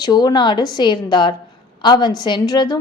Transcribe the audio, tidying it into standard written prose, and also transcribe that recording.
சோணாடு சேர்ந்தார். அவன் சென்றதும்.